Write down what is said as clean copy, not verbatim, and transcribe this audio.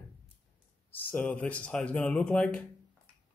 So this is how it's gonna look like.